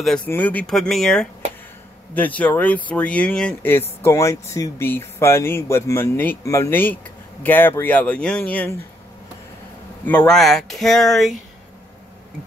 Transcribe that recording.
This movie premiere, the Jerusalem reunion, is going to be funny with Monique, Gabrielle Union, Mariah Carey,